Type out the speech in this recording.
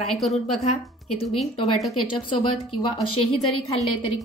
Try करून बघा. हे तुम्ही टोमॅटो केचप सोबत किंवा असेही जरी खाल्ले तरी.